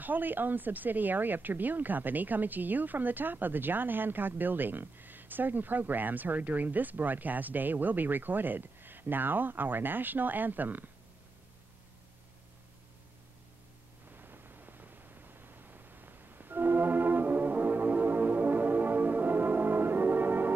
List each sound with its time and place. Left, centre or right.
0.0 s speech: right
14.1 s white noise: right